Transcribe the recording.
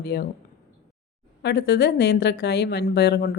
മതിയാകും. അടുത്തത് നേന്ത്രക്കായും വൻപയറും കൊണ്ട്.